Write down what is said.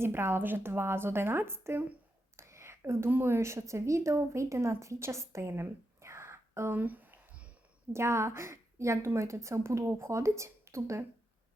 Зібрала вже 2 з 11. Думаю, що це відео вийде на дві частини. Я, як думаєте, це буду обходить туди?